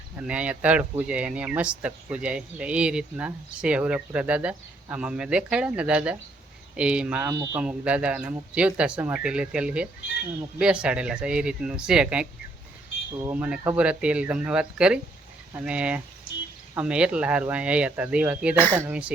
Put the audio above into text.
અને અહીંયા તળ પૂજાય અને અહીંયા મસ્તક પૂજાય. એટલે એ રીતના છે હુરાપુરા દાદા. આમાં મેં દેખાડ્યા ને દાદા, એમાં અમુક અમુક દાદા અને અમુક જીવતા સમાધિ લીધેલી છે, અમુક બેસાડેલા છે, એ રીતનું છે કંઈક. તો મને ખબર હતી એટલે તમને વાત કરી. અને અમે એટલા સારું અહીંયા આવ્યા હતા, દીવા કીધા હતા ને.